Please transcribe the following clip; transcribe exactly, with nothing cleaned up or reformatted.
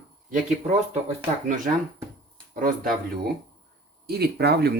які просто ось так ножем роздавлю і відправлю.